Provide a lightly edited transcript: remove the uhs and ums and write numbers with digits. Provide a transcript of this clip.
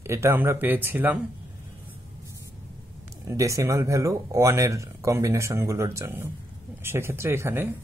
এটা আমরা পেয়েছিলাম ডেসিমাল ভ্যালু ওয়ানের কম্বিনেশনগুলোর জন্য, সেক্ষেত্রে এখানে।